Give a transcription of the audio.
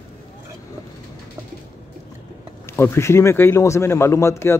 और फिशरी में कई लोगों से मैंने मालूमात किया।